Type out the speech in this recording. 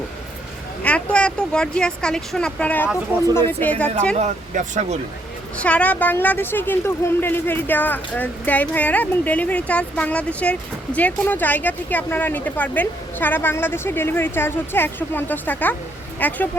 এত এত gorgeous collection আপনারা এত কম দামে পেয়ে যাচ্ছেন। আমরা ব্যবসা করি। সারা বাংলাদেশে কিন্তু হোম ডেলিভারি দেয় ভাইয়ারা, এবং ডেলিভারি চার্জ বাংলাদেশের যে কোনো জায়গা থেকে আপনারা নিতে পারবেন। সারা বাংলাদেশে ডেলিভারি চার্জ হচ্ছে 150 টাকা। 100।